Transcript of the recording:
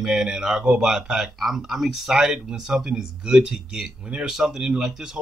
Man, and our Go Buy Pack, I'm excited when something is good to get. When there's something in like this.